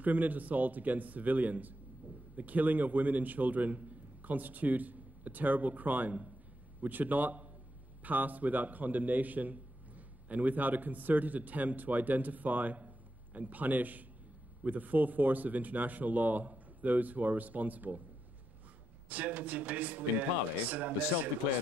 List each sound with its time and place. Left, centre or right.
0.0 s a man's voice: right
19.0 s a man's voice: right